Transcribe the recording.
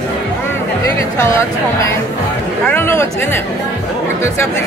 You can tell that's homemade. I don't know what's in it. There's definitely